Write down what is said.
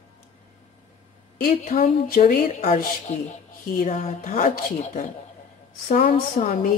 ये थम जवेर अर्श के हीरा था चेतन, साम सामे।